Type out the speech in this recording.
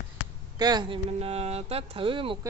Ok, thì mình test thử một cái.